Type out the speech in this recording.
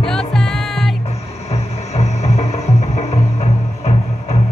Go Saints!